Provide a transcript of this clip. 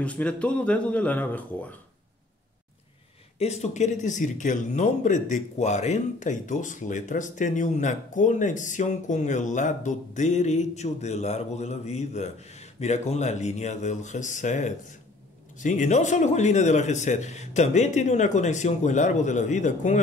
Mira, todo dentro de la Ana Bejoach. Esto quiere decir que el nombre de 42 letras tiene una conexión con el lado derecho del árbol de la vida. Mira, con la línea del Gesed. ¿Sí? Y no solo con la línea de la Gesed, también tiene una conexión con el árbol de la vida, con